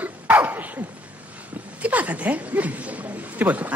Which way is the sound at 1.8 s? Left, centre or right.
Right.